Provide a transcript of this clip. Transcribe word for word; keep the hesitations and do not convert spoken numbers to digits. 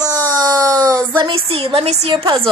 Let me see. Let me see your puzzle.